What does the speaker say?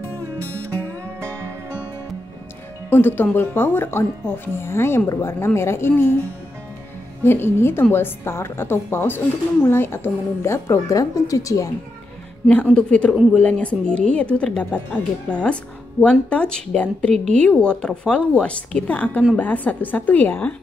Untuk tombol power on off-nya yang berwarna merah ini. Dan ini tombol start atau pause untuk memulai atau menunda program pencucian. Nah, untuk fitur unggulannya sendiri yaitu terdapat AG+, One Touch, dan 3D Waterfall Wash. Kita akan membahas satu-satu ya.